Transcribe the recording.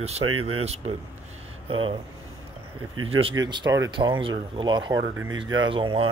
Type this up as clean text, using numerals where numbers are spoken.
To say this, but if you're just getting started, tongs are a lot harder than these guys online.